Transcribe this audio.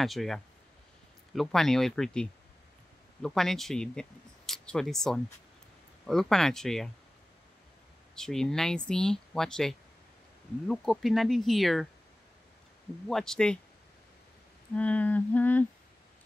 Tree. Look pon it, how it pretty. Look pon the tree. Show the sun. Oh, look pon the tree. Tree nice, eh? Watch it. Look up inna the air. Watch the.